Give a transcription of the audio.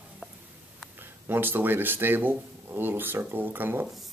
Once the weight is stable, a little circle will come up.